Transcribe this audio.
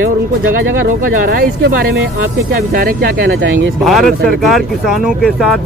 और उनको जगह जगह रोका जा रहा है, इसके बारे में आपके क्या विचार है, क्या कहना चाहेंगे? भारत सरकार किसानों के साथ।